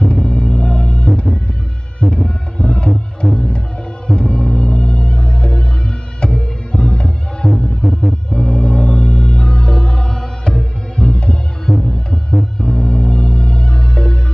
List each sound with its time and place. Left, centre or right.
0.0 s a sound: left
0.7 s music: left
3.2 s music: centre
4.1 s music: left